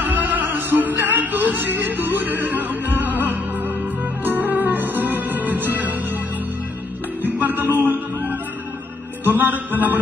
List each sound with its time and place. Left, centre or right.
0.0 s music: right
7.2 s music: right